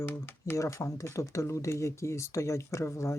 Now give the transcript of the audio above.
Ієрофанти, тобто люди, які стоять при владі.